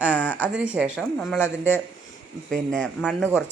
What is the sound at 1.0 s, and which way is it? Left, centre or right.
Speech, centre.